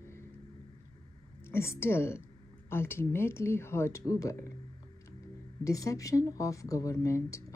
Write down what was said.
Still ultimately hurt Uber. Deception of government.